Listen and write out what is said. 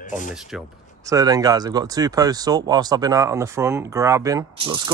on this job. So then guys, I've got two posts up whilst I've been out on the front grabbing. Looks good.